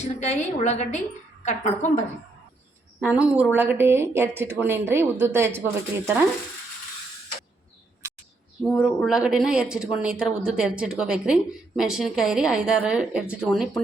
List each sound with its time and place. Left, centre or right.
0.0 s a woman's voice: left
3.0 s speech: centre
8.6 s speech: centre